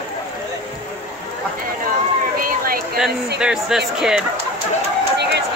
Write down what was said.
And for me, like, Then there's this kid. Cigarettes.